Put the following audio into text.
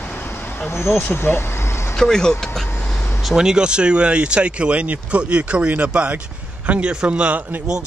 And we've also got a curry hook. So when you go to your takeaway and you put your curry in a bag, hang it from that and it won't